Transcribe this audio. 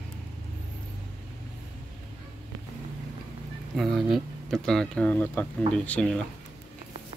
Nah, ini kita akan letakkan di sinilah.